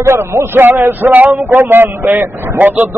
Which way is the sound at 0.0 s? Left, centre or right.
Right.